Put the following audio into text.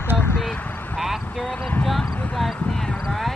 Sophie, after the jump, you guys can, all right?